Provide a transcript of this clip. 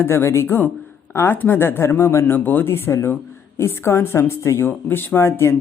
ದವರಿಗೂ ಆತ್ಮದ ಧರ್ಮವನ್ನು ಬೋಧಿಸಲು ಇಸ್ಕಾನ್ ಸಂಸ್ಥೆಯು ವಿಶ್ವಾದ್ಯಂತ.